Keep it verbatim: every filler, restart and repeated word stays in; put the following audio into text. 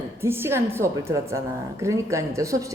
뒷시간 수업을 들었잖아. 그러니까 이제 수업